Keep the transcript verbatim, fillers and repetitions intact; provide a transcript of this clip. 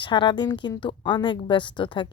সারাদিন কিন্তু অনেক ব্যস্ত থাকি।